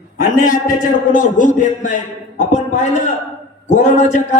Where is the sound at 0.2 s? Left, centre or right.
Left.